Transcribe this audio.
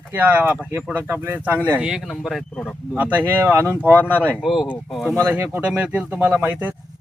की हे प्रोडक्ट आपले चांगले आहे. एक नंबर आहेत प्रोडक्ट. आता हे आणून फवारणार आहे. हो. तुम्हाला हे कुठे मिळतील तुम्हाला माहित आहे?